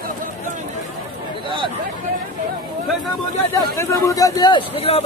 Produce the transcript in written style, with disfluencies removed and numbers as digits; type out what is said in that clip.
Fez hambúrguer 10, fez hambúrguer 10.